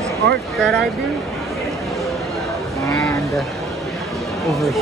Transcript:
Art that I do. And over